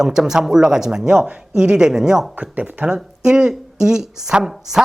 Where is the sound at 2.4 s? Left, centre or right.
Right.